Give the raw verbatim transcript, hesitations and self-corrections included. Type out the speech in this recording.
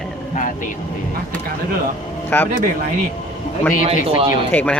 อ่าตีตี อ่ะติดกลางได้ด้วยเหรอ ครับ ไม่ได้ break ride นี่ มัน ตีเทค skill เทคมัน